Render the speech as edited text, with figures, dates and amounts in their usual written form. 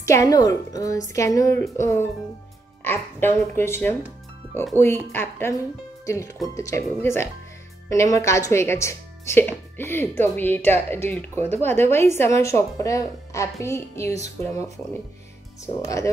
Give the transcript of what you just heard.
স্ক্যানোর app download করেছিলাম, ওই অ্যাপটা আমি ডিলিট করতে চাইবো, because মানে আমার কাজ হয়ে গেছে সে, তো আমি এইটা ডিলিট করে দেবো। আদারওয়াইজ আমার সবকটা অ্যাপই ইউজফুল আমার ফোনে। সো।